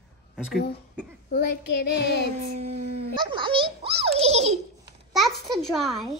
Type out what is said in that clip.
That's good. Look at it. Look, Mommy. That's to dry.